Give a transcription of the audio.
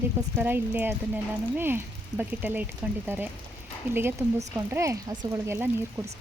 ಅದಕ್ಕೋಸ್ಕರ ಇಲ್ಲೇ ಅದನ್ನೆಲ್ಲನೂ ಬಕೆಟೆಲ್ಲ ಇಟ್ಕೊಂಡಿದ್ದಾರೆ. ಇಲ್ಲಿಗೆ ತುಂಬಿಸ್ಕೊಂಡ್ರೆ ಹಸುಗಳಿಗೆಲ್ಲ ನೀರು.